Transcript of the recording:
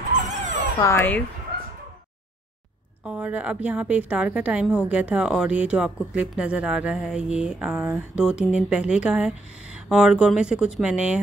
5। और अब यहाँ पे इफ्तार का टाइम हो गया था और ये जो आपको क्लिप नज़र आ रहा है ये 2-3 दिन पहले का है। और गौरमे से कुछ मैंने